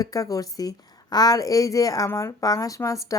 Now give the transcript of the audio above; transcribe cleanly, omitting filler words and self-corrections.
অপেক্ষা করছি। আর এই যে আমার পাঙাশ মাছটা।